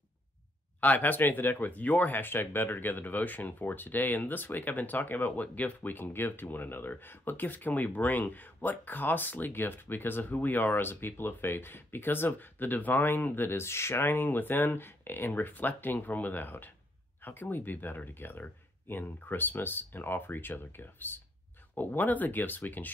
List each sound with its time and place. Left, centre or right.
0.7 s speech: left